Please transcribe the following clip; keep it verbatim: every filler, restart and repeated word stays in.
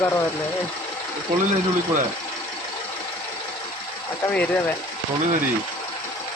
കുറവല്ലേ? കൊള്ളില്ല അതിന്റെ ഉള്ളിൽ കൂടെ. ഒക്കെ വരുവേ. കൊള്ളില്ലടി.